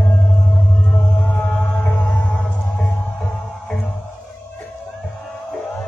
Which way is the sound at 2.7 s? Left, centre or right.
Centre.